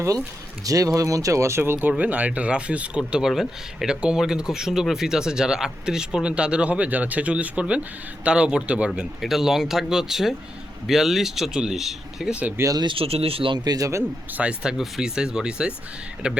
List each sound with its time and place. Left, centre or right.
0.6 s speech: right
1.9 s speech: centre
9.2 s speech: centre
12.7 s speech: right
13.7 s a man's voice: right
14.3 s speech: centre